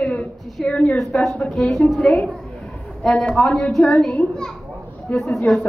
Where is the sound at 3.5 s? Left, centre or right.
Left.